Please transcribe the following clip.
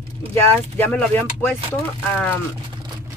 Ya me lo habían puesto.